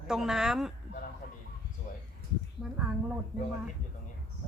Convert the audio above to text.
ตรงน้ำ กำลังพอดีสวย มันอ่างหลดนี่ว่า ดวงอาทิตย์อยู่ตรงนี้